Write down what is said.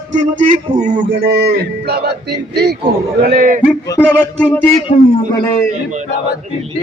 തീപ്പൂകളെ, വിപ്ലവത്തിൻ തീക്കൂകളെ, വിപ്ലവത്തിൻ തീപ്പൂകളെ, വിപ്ലവത്തിൻ.